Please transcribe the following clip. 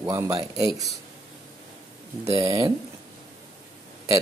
1 by x. Then at